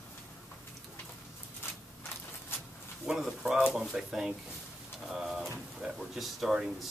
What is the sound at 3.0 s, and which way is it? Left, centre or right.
Speech, centre.